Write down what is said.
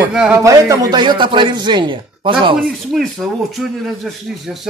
И поэтому дает опровержение. Пожалуйста. Так у них смысл, вот, что они разошлись? Я